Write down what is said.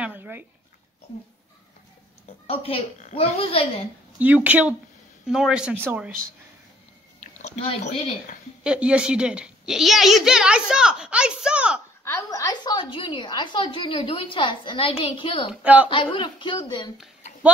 Cameras, right? Okay, where was I then? You killed Norris and Saurus. No, I didn't. Yes, you did. Yeah, you did. I saw. I saw Junior. I saw Junior doing tests, and I didn't kill him. I would have killed him.